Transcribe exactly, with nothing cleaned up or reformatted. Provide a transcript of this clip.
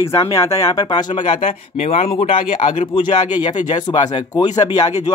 Exam में आता है, यहाँ पर पांच नंबर का आता है, मेवाड़ मुकुट आ गया, अग्र पूजा आ गया, या फिर जय सुभाष, कोई सा भी आगे जो।